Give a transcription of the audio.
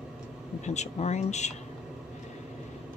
A pinch of orange.